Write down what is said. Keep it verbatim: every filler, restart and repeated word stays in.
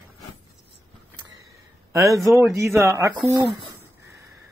Also dieser Akku.